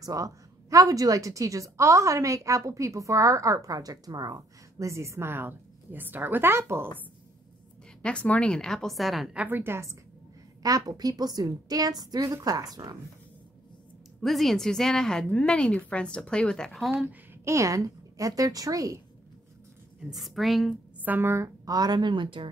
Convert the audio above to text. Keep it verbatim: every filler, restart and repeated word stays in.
Maxwell, how would you like to teach us all how to make apple people for our art project tomorrow? Lizzie smiled. You start with apples. Next morning, an apple sat on every desk. Apple people soon danced through the classroom. Lizzie and Susanna had many new friends to play with at home and at their tree. In spring, summer, autumn, and winter,